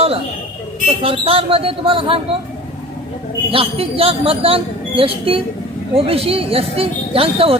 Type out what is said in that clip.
तर सरकारमध्ये तुम्हाला सांगतो, जास्तीत जास्त मतदान ST, OBC, SC यांचं होतं.